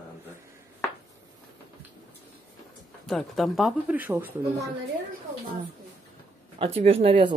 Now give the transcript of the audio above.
Так, там папа пришел, что ли, уже? Мама, нарежешь колбаску? А тебе же нарезал.